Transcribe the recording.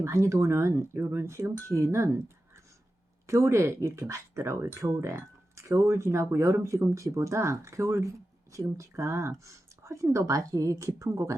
많이 도는 이런 시금치는 겨울에 이렇게 맛있더라고요. 겨울에. 겨울 지나고 여름 시금치보다 겨울 시금치가 훨씬 더 맛이 깊은 것 같아요.